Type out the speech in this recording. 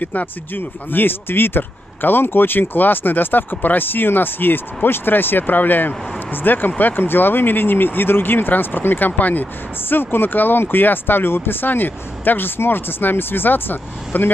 15 дюймов. Есть твиттер. Колонка очень классная, доставка по России у нас есть. Почта России отправляем. С ДЭКом, ПЭКом, деловыми линиями и другими транспортными компаниями. Ссылку на колонку я оставлю в описании. Также сможете с нами связаться по номерам.